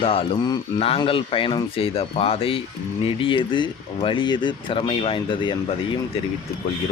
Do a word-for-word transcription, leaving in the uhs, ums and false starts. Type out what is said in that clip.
இருந்தாலும் நாங்கள் பயணம் செய்த பாதை நெடியது, வலியது, திறமை வாய்ந்தது என்பதையும் தெரிவித்துக் கொள்கிறோம்.